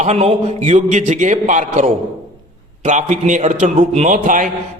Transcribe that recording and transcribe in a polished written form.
વાહનો યોગ્ય જગ્યાએ પાર્ક કરો. ટ્રાફિકને અડચણરૂપ ન થાય.